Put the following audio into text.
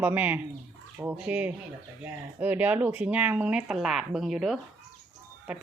บ่แม่ โอเค มีดอกกระยา เออเดี๋ยวลูกสิย่างมึงในตลาดเบิ่งอยู่เด้อ